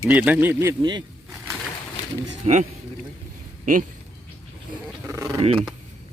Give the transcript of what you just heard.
มีดไหมมีดมี ฮะ อืม อืม